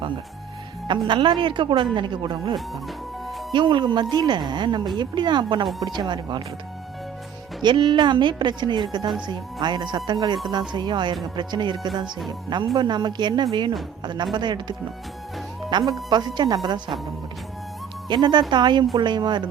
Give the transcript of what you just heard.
இருப்பாங்க. நம்ம நல்லாவே இருக்கக்கூடாதுன்னு நினைக்கக்கூடவங்களும் இருப்பாங்க. இவங்களுக்கு மத்தியில் நம்ம எப்படி தான் அப்போ நம்ம பிடிச்ச மாதிரி வாழ்கிறது? எல்லாமே பிரச்சனை இருக்க தான் செய்யும். 1000 சத்தங்கள் இருக்க தான் செய்யும், 1000 பிரச்சனை இருக்க தான் செய்யும். நமக்கு என்ன வேணும் அதை நம்ம தான் எடுத்துக்கணும். நமக்கு பசிச்சா நம்ம தான் சாப்பிட முடியும். என்னதான் தாயும் பிள்ளையுமா.